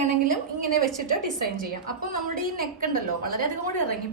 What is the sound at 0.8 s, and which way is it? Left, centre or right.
Speech, right.